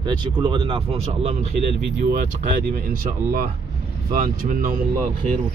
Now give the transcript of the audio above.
فهادشي كله غادي نعرفوه ان شاء الله من خلال فيديوهات قادمة ان شاء الله. فنتمنى من الله الخير.